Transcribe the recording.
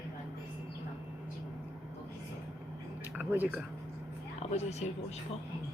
아버지가. 아버지가 제일 보고 싶어?